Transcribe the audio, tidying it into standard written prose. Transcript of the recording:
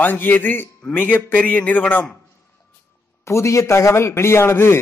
வாங்கியது மிகப்பெரிய நிறுவனம். புதிய தகவல் வெளியானது.